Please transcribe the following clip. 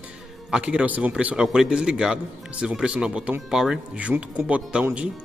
Aqui, galera, vocês vão pressionar com ele desligado, vocês vão pressionar o botão Power junto com o botão de